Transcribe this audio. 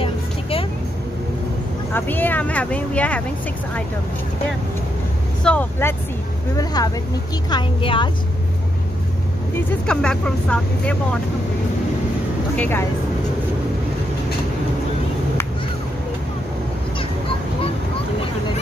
ठीक है, अभी we are having 6 items, ठीक है। So let's see, we will have it. Nikki खाएंगे आज। He just come back from South, इसलिए बहुत hungry. Okay guys.